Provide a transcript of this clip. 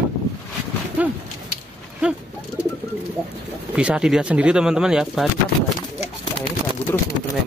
Bisa dilihat sendiri teman-teman ya, baru satu hari. Nah, ini ganggu terus teman-teman ya.